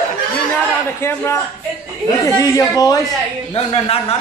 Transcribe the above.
You're not on the camera. We can hear your voice. No, not.